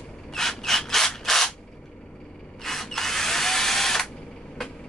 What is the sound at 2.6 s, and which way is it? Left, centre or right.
Drill, centre.